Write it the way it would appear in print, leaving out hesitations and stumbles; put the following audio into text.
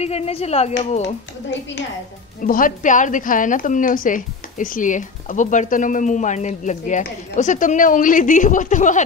करने चला गया वो। दही पीने आया था। बहुत प्यार दिखाया ना तुमने उसे, इसलिए अब वो बर्तनों में मुंह मारने लग गया है। उसे तुमने उंगली दी, वो तुम्हारा।